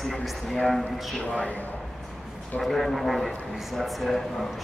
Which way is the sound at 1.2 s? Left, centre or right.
Left.